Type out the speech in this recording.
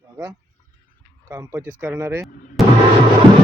बघा, काम 25 करणार आहे.